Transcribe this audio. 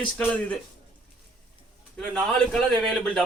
Colour இது. இதுல நாலு கலர் அவைலபிள்.